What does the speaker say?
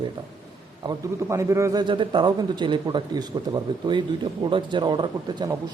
এটা। আবার দ্রুত পানি বের হয়ে যায় যাদের, তারাও কিন্তু চাইলে প্রোডাক্ট ইউজ করতে পারবে। তো এই দুইটা প্রোডাক্ট যারা অর্ডার করতে চান অবশ্যই।